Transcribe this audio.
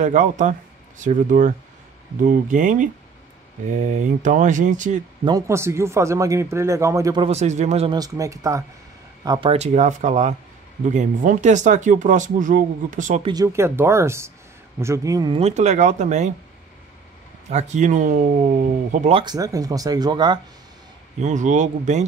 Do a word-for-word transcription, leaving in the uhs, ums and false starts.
Legal, tá? Servidor do game. É, então a gente não conseguiu fazer uma gameplay legal, mas deu para vocês verem mais ou menos como é que tá a parte gráfica lá do game. Vamos testar aqui o próximo jogo que o pessoal pediu, que é Doors. Um joguinho muito legal também aqui no Roblox, né? Que a gente consegue jogar. E um jogo bem